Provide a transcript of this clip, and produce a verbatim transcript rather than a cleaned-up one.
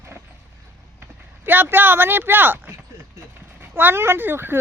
เปรี้ยวเปรี้ยวมานี่เปรี้ยว วันมันถือ